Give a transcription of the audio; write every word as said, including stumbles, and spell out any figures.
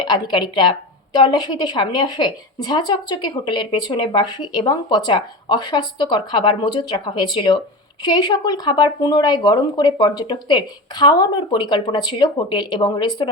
আধিকারিকরা। তল্লাশিতে সামনে আসে, ঝাঁ চকচকে হোটেলের পেছনে বাসি এবং পচা অস্বাস্থ্যকর খাবার মজুত রাখা হয়েছিল। সেই সকল খাবার পুনরায় গরম করে পর্যটকদের খাওয়ানোর পরিকল্পনা ছিল হোটেল এবং রেস্তোরাঁ।